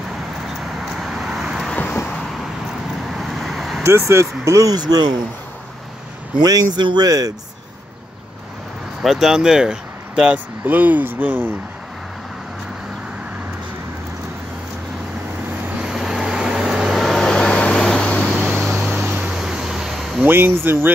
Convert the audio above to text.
This is Blues Room, Wings and Ribs. Right down there, that's Blues Room. Wings and Ribs.